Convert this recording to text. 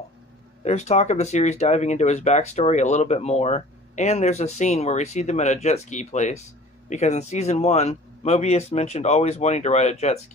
There's talk of the series diving into his backstory a little bit more, and there's a scene where we see them at a jet ski place, because in Season 1, Mobius mentioned always wanting to ride a jet ski.